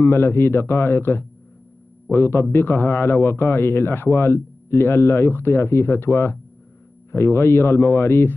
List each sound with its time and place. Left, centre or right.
0.0 s a man's voice: left